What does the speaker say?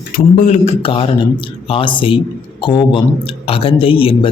துன்பங்களுக்கு காரணம் ஆசை, கோபம், அகந்தை என்பது.